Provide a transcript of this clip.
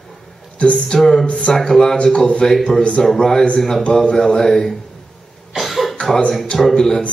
Disturbed psychological vapors are rising above LA, causing turbulence.